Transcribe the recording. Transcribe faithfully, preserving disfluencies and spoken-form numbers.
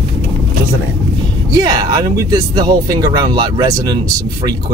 Doesn't it? Yeah, and we, there's the whole thing around like resonance and frequency.